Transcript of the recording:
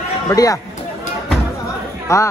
बढ़िया। हाँ।